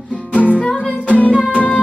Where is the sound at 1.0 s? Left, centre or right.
Left.